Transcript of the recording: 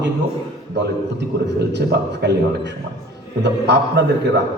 হোক দলের ক্ষতি করে ফেলছে বা ফেলে অনেক সময়। কিন্তু আপনাদেরকে রাখতে।